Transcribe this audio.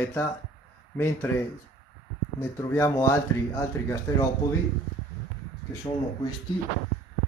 Mentre ne troviamo altri gasteropodi che sono questi.